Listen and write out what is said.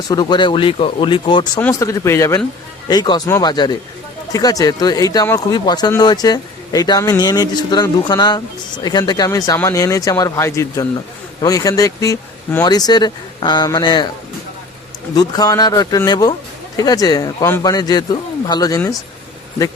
শুরু করে উলি কোট সমস্ত কিছু পেয়ে যাবেন এই কসমো বাজারে, ঠিক আছে। তো এইটা আমার খুবই পছন্দ হয়েছে, এইটা আমি নিয়ে নিয়েছি। সুতরাং দুখানা এখান থেকে আমি জামা নিয়ে নিয়েছি আমার ভাইজির জন্য। এবং এখান থেকে একটি মরিসের মানে দুধ খাওয়ানোর একটা নেব, ঠিক আছে, কোম্পানির যেহেতু ভালো জিনিস।